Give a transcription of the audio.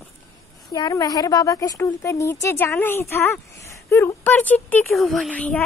यार मेहर बाबा के स्टूल पे नीचे जाना ही था, फिर ऊपर चिट्ठी क्यों बनाई यार?